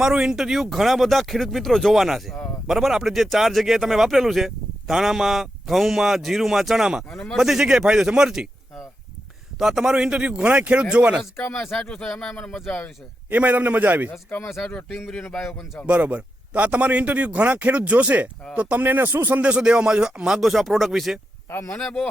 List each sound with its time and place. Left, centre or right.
0.0 s speech: centre
7.1 s speech: centre
7.3 s speech: centre
9.6 s speech: centre; by 11.2 s right
11.5 s speech: centre
13.3 s a man's voice: right
15.9 s speech: right
18.8 s a man's voice: right
19.4 s speech: right; by 21.2 s centre
21.8 s speech: centre